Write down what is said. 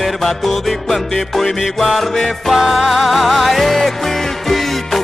Serva tutti quanti poi mi guarda e fa, e quel tipo.